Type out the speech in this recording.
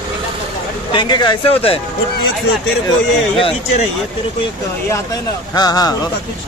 टेंगे का ऐसा होता है? एक तेरे को ये टीचर है, ये तेरे को एक ये आता है ना. हाँ. का कुछ.